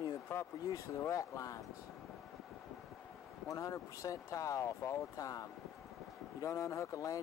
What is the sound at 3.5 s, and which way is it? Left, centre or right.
Speech, left.